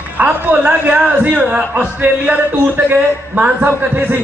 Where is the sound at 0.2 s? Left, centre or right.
Right.